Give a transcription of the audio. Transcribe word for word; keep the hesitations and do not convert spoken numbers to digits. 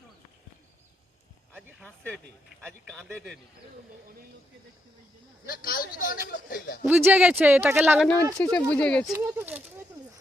বুঝে গেছে, তাকে লাগানো হচ্ছে, সে বুঝে গেছে।